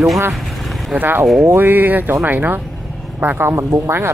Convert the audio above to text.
Luôn ha. Người ta ủi chỗ này nó bà con mình buôn bán ở.